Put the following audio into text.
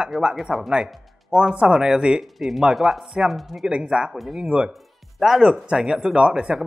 Các bạn cái sản phẩm này. Còn sản phẩm này là gì thì mời các bạn xem những cái đánh giá của những người đã được trải nghiệm trước đó để xem các.